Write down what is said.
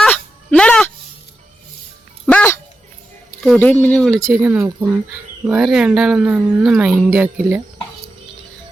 എന്നാടാ ബാ. പൊടിയും പിന്നെ വിളിച്ചു കഴിഞ്ഞാൽ നോക്കും, വേറെ രണ്ടാളൊന്നും ഒന്നും മൈൻഡാക്കില്ല.